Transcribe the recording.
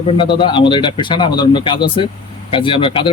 না দাদা, আমাদের এটা পেশা না, আমাদের অন্য কাজ আছে, কাজে আমরা কাজের।